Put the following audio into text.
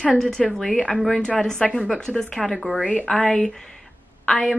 Tentatively, I'm going to add a second book to this category. I am